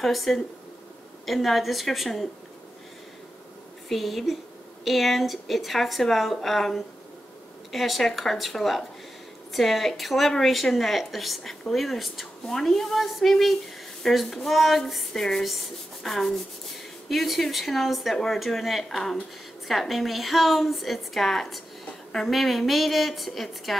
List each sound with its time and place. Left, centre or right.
0.0 s a woman's voice: centre
3.9 s a woman's voice: centre